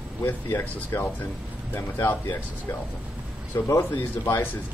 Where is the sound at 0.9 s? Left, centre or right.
Left.